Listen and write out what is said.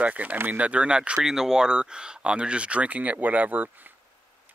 Second. I mean, they're not treating the water. They're just drinking it, whatever.